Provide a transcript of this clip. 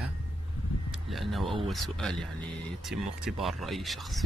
لأنه أول سؤال يعني يتم اختبار أي شخص.